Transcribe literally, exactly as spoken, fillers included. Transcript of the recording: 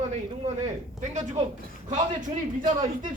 해, 이동만 해. 땡겨주고 가운데 줄이 비잖아. 이때.